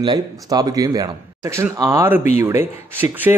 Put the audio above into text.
സ്ഥാപിക്കുകയും വേണം. Section 6B യുടെ ശിക്ഷയെ.